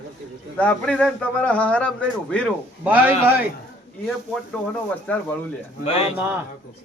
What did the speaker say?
દાપડી થઈને તમારા હારામ થઈને ઊભી રહું. ભાઈ ભાઈ. એ પોટ ડોહનો વસ્તાર ભળું લે. માં.